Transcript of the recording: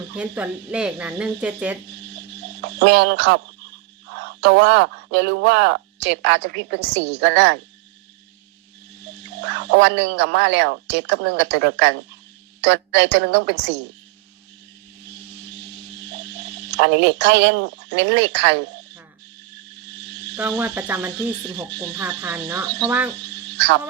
เห็นตัวเลขน่ะ177 แมนครับ แต่ว่าอย่าลืมว่า7อาจจะพลิกเป็น4ก็ได้ เพราะว่า1กับมาแล้ว7กับ1กับตัวเดียวกัน ตัวใดตัวหนึ่งต้องเป็น4อันนี้เลขไทยเน้นเลขไทย ค่ะ ก็งวดประจำวันที่ 16 กุมภาพันธ์เนาะเพราะว่า ครับ